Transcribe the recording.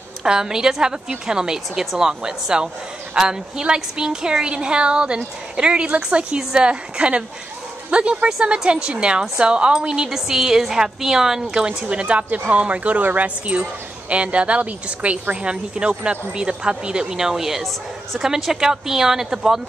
And he does have a few kennel mates he gets along with, so he likes being carried and held, and it already looks like he's kind of looking for some attention now. So all we need to see is have Theon go into an adoptive home or go to a rescue, and that'll be just great for him. He can open up and be the puppy that we know he is. So come and check out Theon at the Baldwin.